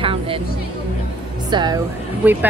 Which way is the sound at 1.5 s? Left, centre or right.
Centre.